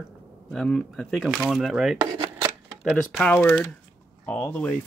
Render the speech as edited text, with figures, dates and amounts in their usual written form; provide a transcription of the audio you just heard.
I think I'm calling that right. That is powered all the way